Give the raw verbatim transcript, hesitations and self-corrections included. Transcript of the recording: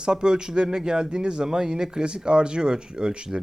Sap ölçülerine geldiğiniz zaman yine klasik R G ölçüleri.